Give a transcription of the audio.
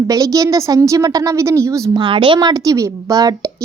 ಬೆಳಿಗ್ಗೆಯಿಂದ ಸಂಜೆ ಮಟ್ಟ ನಾವು ಇದನ್ನು ಯೂಸ್ ಮಾಡೇ ಮಾಡ್ತೀವಿ. ಬಟ್.